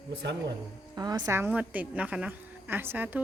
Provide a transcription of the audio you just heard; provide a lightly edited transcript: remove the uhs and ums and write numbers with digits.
มันสามงวด อ๋อสามงวดติดเนาะค่ะเนาะอ่ะสาธุ